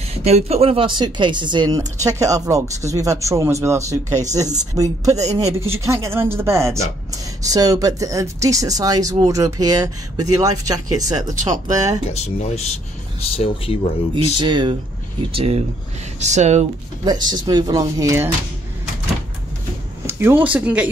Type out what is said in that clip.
Now, we put one of our suitcases in. Check out our vlogs, because we've had traumas with our suitcases. We put that in here because you can't get them under the bed. No. So, but a decent sized wardrobe here with your life jackets at the top there. Get some nice silky robes. You do. You do. So let's just move along here. You also can get